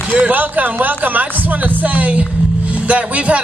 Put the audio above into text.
Welcome, welcome. I just want to say that we've had